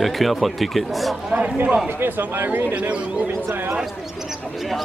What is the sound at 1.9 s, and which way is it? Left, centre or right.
Speech, right.